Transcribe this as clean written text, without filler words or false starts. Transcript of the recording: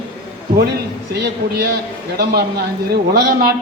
தொழில் செய்யக்கூடிய இடமா இருந்தாலும் சரி, உலக நாட்டு.